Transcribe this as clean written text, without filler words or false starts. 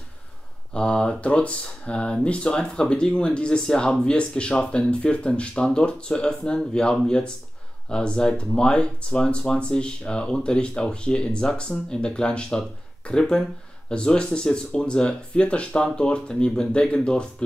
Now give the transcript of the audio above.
Trotz nicht so einfacher Bedingungen dieses Jahr haben wir es geschafft, einen vierten Standort zu öffnen. Wir haben jetzt seit Mai 22 Unterricht auch hier in Sachsen, in der Kleinstadt Krippen. So ist es jetzt unser vierter Standort neben Deggendorf,